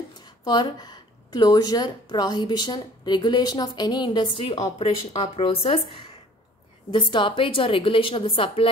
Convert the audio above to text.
For closure, prohibition, regulation of any industry, operation or process, the stoppage or regulation of the supply.